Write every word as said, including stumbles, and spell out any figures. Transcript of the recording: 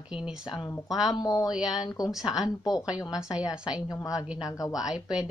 Kinis ang mukha mo, yan, kung saan po kayo masaya sa inyong mga ginagawa ay pwede.